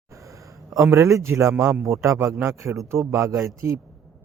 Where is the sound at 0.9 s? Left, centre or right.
Right.